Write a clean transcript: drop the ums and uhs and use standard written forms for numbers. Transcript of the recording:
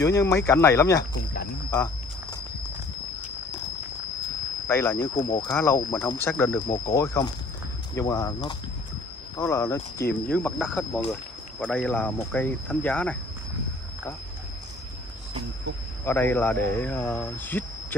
Giữa những mấy cảnh này lắm nha. Khung cảnh. Đây là những khu mộ khá lâu, mình không xác định được mộ cổ hay không, nhưng mà nó là nó chìm dưới mặt đất hết mọi người. Và đây là một cây thánh giá này. Đó. Ở đây là để giết.